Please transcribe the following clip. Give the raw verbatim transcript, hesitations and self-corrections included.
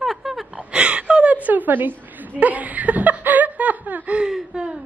Oh, that's so funny. Yeah.